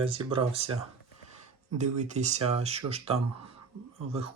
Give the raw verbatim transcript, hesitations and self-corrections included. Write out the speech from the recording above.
Я зібрався дивитися, що ж там виходить.